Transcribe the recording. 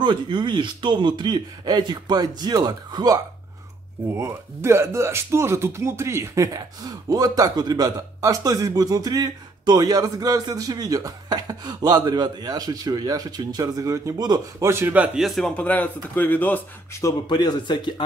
И увидеть, что внутри этих поделок. Ха! О, да-да, что же тут внутри? Вот так вот, ребята. А что здесь будет внутри, то я разыграю в следующем видео. Ладно, ребята, я шучу, ничего разыгрывать не буду. В общем, ребята, если вам понравится такой видос, чтобы порезать всякие